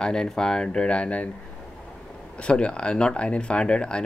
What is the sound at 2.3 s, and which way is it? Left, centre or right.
Speech, centre.